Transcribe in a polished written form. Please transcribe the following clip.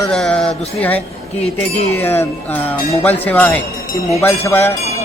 दुसरी आहे की इथे जी मोबाईल सेवा आहे, ती मोबाईल सेवा.